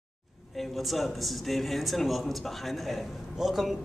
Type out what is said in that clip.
Hey, what's up? This is Dave Hansen, and welcome to Behind the Head. Welcome.